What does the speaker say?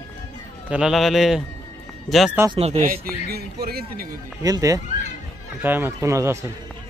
त्याला लागायले जास्त असणार ते. गेल ते काय माहित कोणाचं असेल.